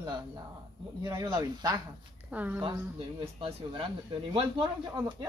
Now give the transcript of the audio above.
Como dijera yo, la ventaja, ¿va? De un espacio grande, pero igual forma que cuando quiera.